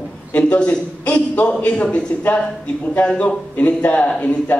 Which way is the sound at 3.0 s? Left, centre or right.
Centre.